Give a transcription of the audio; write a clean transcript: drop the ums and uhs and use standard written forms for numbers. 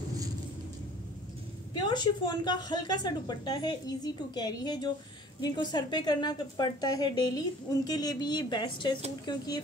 Pure chiffon का हल्का सा दुपट्टा है, easy to carry है। जो जिनको सर पे करना पड़ता है डेली, उनके लिए भी ये बेस्ट है सूट, क्योंकि ये